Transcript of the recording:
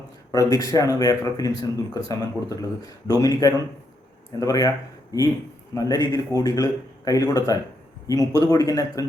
പ്രതീക്ഷയാണ് വേഫറർ ഫിലിംസിന് ദുൽഖർ സൽമാൻ കൊടുത്തിട്ടുള്ളത്. ഡൊമിനിക് അരുൺ എന്താ പറയുക, ഈ നല്ല രീതിയിൽ കോടികൾ കയ്യിൽ കൊടുത്താൽ ഈ 30 കോടിക്ക് തന്നെ എത്രയും.